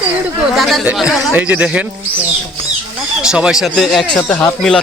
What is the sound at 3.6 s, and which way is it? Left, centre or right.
Speech, centre.